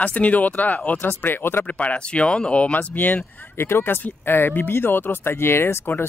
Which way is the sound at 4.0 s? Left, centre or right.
Left.